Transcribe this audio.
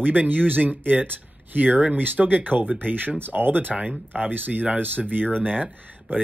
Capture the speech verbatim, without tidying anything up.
We've been using it here, and we still get COVID patients all the time. Obviously, not as severe in that, but